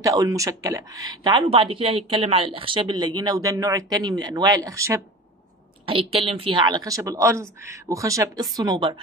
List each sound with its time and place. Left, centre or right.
0.0 s speech: centre
5.9 s speech: right